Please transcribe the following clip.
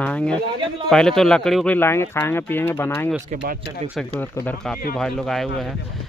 आएंगे पहले तो लकड़ी उकड़ी लाएंगे, खाएंगे पिएंगे, बनाएंगे, उसके बाद चल देख सकते हो उधर काफ़ी भाई लोग आए हुए हैं।